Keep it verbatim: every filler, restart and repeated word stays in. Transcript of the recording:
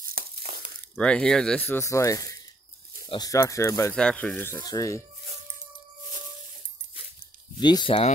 Right here, this looks like a structure, but it's actually just a tree. These sound.